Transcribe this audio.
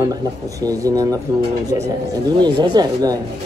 احنا خوتي جينا ناخذ زعزع، هادو زعزع ولا؟